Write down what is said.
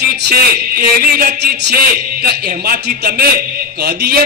છે, એવી રચી છે કે એમાંથી તમે કદીએ.